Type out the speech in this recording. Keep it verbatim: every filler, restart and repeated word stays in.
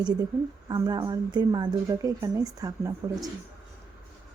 এই যে দেখুন, আমরা আমাদের মা দুর্গাকে এখানে স্থাপনা করেছি।